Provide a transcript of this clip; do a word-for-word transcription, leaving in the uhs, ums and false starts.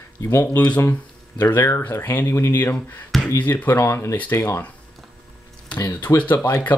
You won't lose them. They're there, they're handy when you need them. They're easy to put on and they stay on. And the twist up eye cup.